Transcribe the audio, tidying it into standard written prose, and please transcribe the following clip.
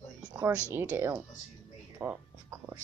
Of course you do. Well, of course.